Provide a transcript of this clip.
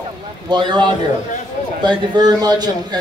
while you're out here. Thank you very much. And